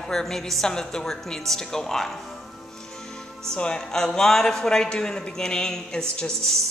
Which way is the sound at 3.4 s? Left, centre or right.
Centre.